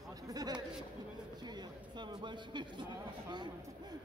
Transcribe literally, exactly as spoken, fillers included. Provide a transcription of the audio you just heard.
Че я самый большой? Да, самый.